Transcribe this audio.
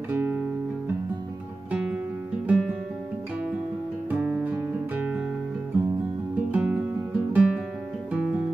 (no speech)